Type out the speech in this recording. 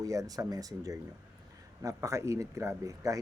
Yan sa messenger nyo. Napakainit, grabe. Kahit